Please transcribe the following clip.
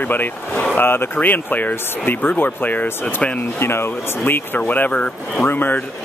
Everybody, the Korean players, the Brood War players, it's been, you know, it's leaked or whatever, rumored.